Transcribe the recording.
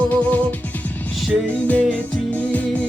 সেই মেয়েটি।